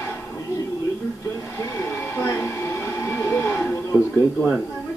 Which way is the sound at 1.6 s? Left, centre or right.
Left.